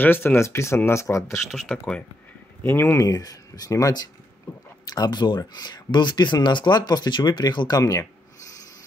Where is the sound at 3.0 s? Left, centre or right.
Left.